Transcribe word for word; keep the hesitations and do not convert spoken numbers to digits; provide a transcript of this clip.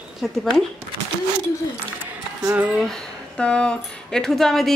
ସେଥିପାଇଁ। ଆଉ ତ ଏଠୁ ତ ଆମେ।